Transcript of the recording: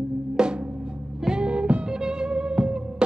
(no speech)